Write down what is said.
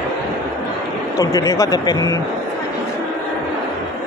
ตรงจุดนี้ก็จะเป็น